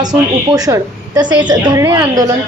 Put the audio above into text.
पासून उपोषण तसेच धरणे आंदोलन.